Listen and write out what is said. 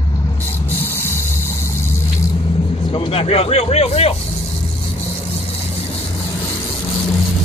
It's coming back up. Reel, reel, reel, reel.